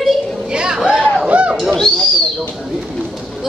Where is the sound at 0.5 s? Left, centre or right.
Right.